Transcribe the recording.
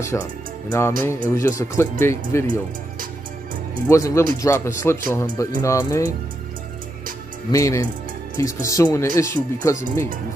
You know what I mean? It was just a clickbait video. He wasn't really dropping slips on him, but you know what I mean? Meaning he's pursuing the issue because of me. You